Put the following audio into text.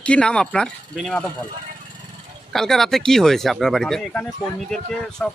কি নাম আপনার? বেণীমাধব ভল্লা। কালকে রাতে কি হয়েছে আপনার বাড়িতে? আমি এখানে কর্মীদেরকে সব।